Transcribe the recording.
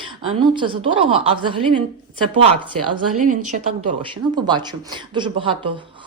Ну, це задорого, а взагалі він це по акції, а взагалі він ще так дорожче. Ну, побачу. Дуже багато.